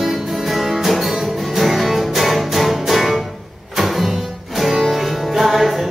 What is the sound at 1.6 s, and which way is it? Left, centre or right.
Music, centre.